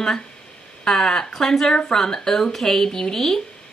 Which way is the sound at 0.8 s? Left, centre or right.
Centre.